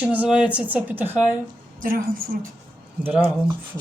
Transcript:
Що називається ця пітахая? Драгонфрут. Dragon.